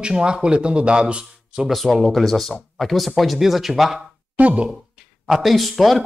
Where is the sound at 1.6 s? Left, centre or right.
Centre.